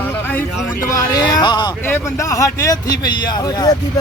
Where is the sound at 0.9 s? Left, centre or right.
Left.